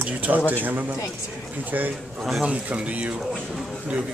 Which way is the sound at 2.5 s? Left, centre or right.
Right.